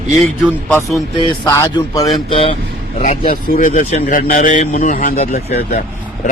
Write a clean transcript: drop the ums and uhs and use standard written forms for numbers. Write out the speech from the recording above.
1 जून पासून ते 6 जून पर्यंत राज्यात सूर्यदर्शन घडणार आहे, म्हणून हा अंदाज लक्षात येतो.